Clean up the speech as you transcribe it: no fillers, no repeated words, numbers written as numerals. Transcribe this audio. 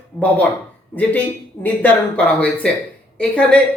ভবন, যেটি নির্ধারণ করা হয়েছে। এখানে।